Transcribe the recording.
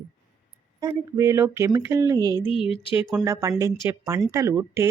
Organic వేలో కెమికల్ని ఏది use చేయకుండా పండించే పంటలు.